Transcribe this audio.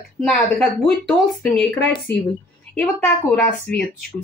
Надо, как будет толстыми и красивый. И вот такую расцветочку.